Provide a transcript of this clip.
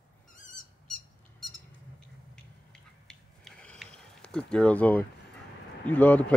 Good girl, Zoe. You love to play.